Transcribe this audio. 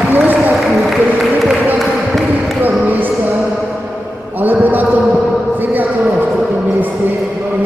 Tí ostatní, ktorí neboli na tých prvých troch miestach, alebo na tom zemiakovom štvrtom mieste,